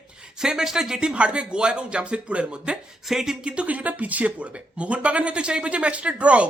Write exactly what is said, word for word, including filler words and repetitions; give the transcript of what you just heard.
সেই ম্যাচটা যে টিম হারবে গোয়া এবং জামশেদপুরের মধ্যে, সেই টিম কিন্তু কিছুটা পিছিয়ে পড়বে। মোহনবাগান হয়তো চাইবে যে ম্যাচটা ড্র।